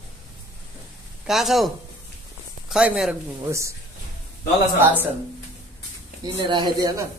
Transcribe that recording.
कहाँ छौ? खै मेरो उस पार्सल यिनले राखेको थियो होइन।